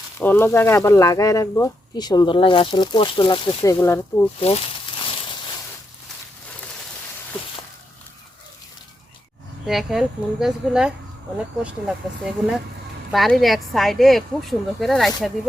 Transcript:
অন্য জায়গায় আবার লাগায় রাখবো। কি সুন্দর লাগে, আসলে কষ্ট লাগতেছে এগুলার তুলতে। দেখেন ফুল গাছগুলা অনেক কষ্ট লাগতেছে, এগুলা বাড়ির এক সাইডে খুব সুন্দর করে রাখা দিব।